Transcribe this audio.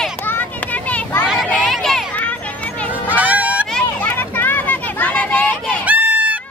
කාගෙද මේ බලවේගේ? කාගෙද මේ බලවේගේ? ජනතාවගේ බලවේගේ.